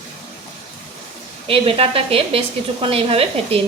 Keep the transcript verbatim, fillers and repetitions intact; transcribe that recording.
এই ব্যাটারটাকে বেশ কিছুক্ষণ এইভাবে ফেটিয়ে।